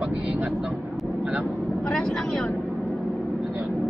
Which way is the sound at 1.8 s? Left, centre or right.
Centre.